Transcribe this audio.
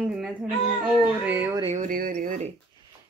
मैं थोड़े दिन। ओरे, ओरे, ओरे, ओरे, ओरे।